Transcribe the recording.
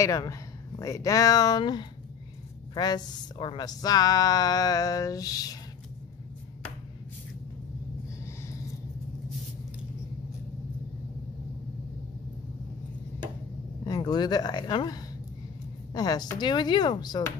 Item. Lay it down, press or massage. And glue the item that has to do with you. So